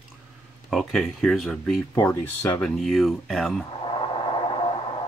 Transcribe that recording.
Okay, here's a V47UM.